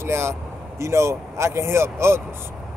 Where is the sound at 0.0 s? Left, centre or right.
Right.